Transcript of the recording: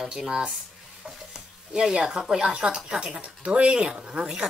おきます。いやいや、かっこいい。あ、光った、光った、光った。どういう意味やろうな。なんか光っ